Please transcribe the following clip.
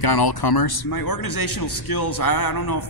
On all comers? My organizational skills, I don't know if